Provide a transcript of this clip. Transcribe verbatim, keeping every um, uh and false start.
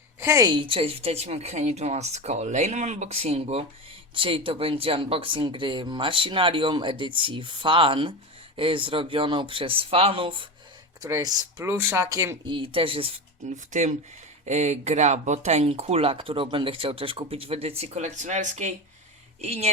Hej, cześć, witajcie, moi kochani, tu was w kolejnym unboxingu. Dzisiaj to będzie unboxing gry Machinarium edycji Fan, y, zrobioną przez fanów, która jest z pluszakiem i też jest w, w tym y, gra Botanicula, którą będę chciał też kupić w edycji kolekcjonerskiej. I nie.